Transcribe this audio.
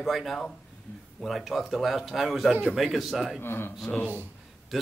Right now. When I talked the last time, it was on Jamaica side. So.